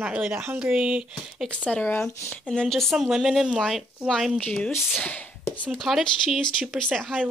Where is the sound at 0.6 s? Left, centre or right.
Centre.